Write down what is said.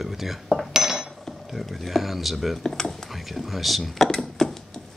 Do it with your hands a bit, make it nice and.